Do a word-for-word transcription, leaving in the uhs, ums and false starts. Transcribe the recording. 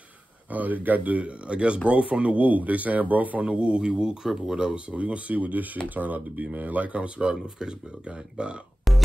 Uh, they got the, I guess, bro from the Woo. They saying bro from the Woo, he Woo Crip or whatever. So we gonna see what this shit turn out to be, man. Like, comment, subscribe, notification bell, gang. Bye.